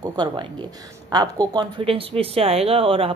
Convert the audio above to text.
करवाएंगे। आपको कॉन्फिडेंस भी इससे आएगा और आप।